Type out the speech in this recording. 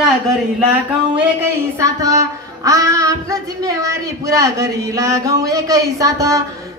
गरी लागौँ एकै साथ, आफ्नो जिम्मेवारी पुरा गरी लागौँ एकै साथ।